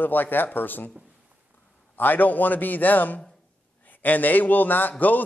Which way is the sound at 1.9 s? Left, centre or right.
Left.